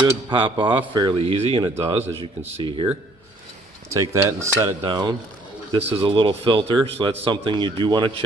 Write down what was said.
Should pop off fairly easy, and it does, as you can see here. Take that and set it down. This is a little filter, so that's something you do want to check.